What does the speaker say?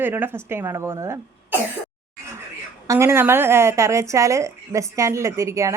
പേരുടെ ഫസ്റ്റ് ടൈമാണ് പോകുന്നത്. അങ്ങനെ നമ്മൾ കറുകച്ചാൽ ബസ് സ്റ്റാൻഡിൽ എത്തിയിരിക്കുകയാണ്.